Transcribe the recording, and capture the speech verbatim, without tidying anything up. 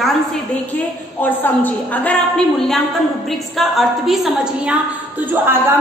से देखें और समझें। अगर आपने मूल्यांकन रुब्रिक्स का अर्थ भी समझ लिया तो जो आगामी।